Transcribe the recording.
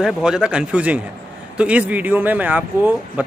है बहुत ज़्यादा कंफ्यूजिंग है। तो इस वीडियो में मैं आपको